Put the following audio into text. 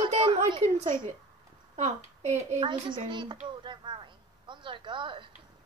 Then I couldn't save it. Oh, it wasn't going in. The ball, don't worry. Lonzo, go.